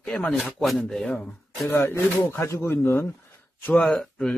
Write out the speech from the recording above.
꽤 많이 갖고 왔는데요. 제가 일부 가지고 있는 주화를